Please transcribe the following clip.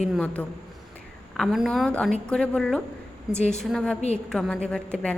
মতো। আমার ননদ অনেক করে বলল যে এসো না ভাবি, একটু আমাদের বাড়িতে।